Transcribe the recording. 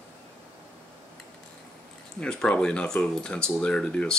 There's probably enough oval tinsel there to do a